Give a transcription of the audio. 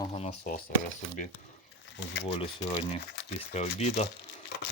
Насоса. Я собі дозволю сьогодні після обіду.